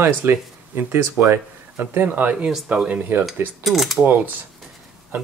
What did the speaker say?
Nicely in this way, and then I install in here these two bolts, and